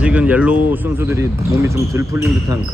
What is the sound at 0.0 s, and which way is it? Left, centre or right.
Speech, centre.